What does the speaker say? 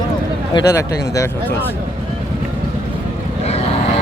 এটার একটা কিন্তু দেখাশোনা চলছে।